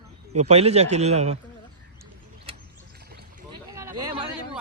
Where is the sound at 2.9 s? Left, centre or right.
Right.